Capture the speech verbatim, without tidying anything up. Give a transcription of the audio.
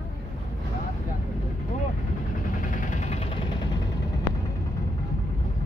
(no speech)